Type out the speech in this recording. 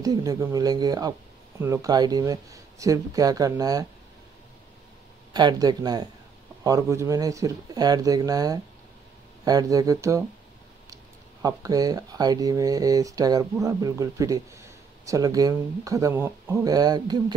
देखने को मिलेंगे आप उन लोग का आईडी में। सिर्फ क्या करना है, ऐड देखना है और कुछ भी नहीं, सिर्फ ऐड देखना है। ऐड देखे तो आपके आईडी में ये स्टिकर पूरा बिल्कुल फ्री। चलो गेम ख़त्म हो गया है। गेम।